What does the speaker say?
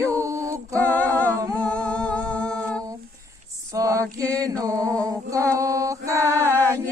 Кому спокійну кохання.